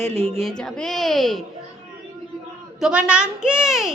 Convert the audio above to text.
লেগে যাবে। তোমার নাম কি?